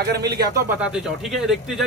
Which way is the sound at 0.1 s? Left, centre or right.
Right.